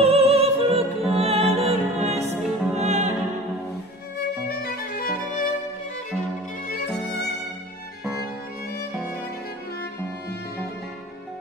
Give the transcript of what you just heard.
Qu'elle respirait.